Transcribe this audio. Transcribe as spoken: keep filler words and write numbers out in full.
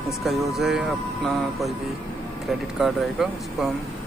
इसका यूज़ है अपना कोई भी क्रेडिट कार्ड रहेगा उसको हम।